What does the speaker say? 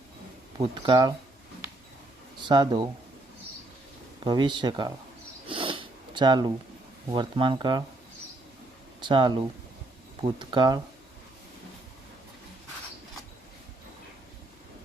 ભૂતકાળ, સાદો ભવિષ્યકાળ, ચાલુ વર્તમાનકાળ, ચાલુ ભૂતકાળ.